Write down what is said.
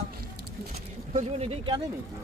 What do you want to do, can, innit?